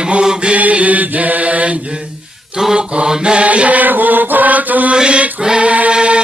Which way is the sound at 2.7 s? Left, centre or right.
Right.